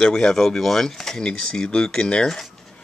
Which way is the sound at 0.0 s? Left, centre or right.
Centre.